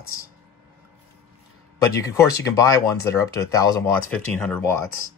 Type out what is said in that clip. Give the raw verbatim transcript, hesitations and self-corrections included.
But you can, of course, you can buy ones that are up to a thousand watts, fifteen hundred watts.